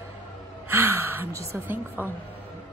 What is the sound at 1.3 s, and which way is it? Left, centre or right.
Speech, right.